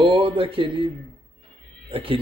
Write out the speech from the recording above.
Todo aquele.